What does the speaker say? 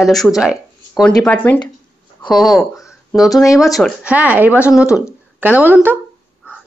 গেল সুজয়। কোন ডিপার্টমেন্ট? হো, নতুন এই বছর? হ্যাঁ, এই বছর নতুন। কেন বলুন তো?